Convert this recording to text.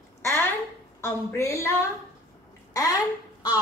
An umbrella, an.